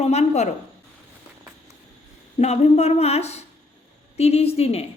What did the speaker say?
প্রমাণ করো। নভেম্বর মাস 30 দিনে।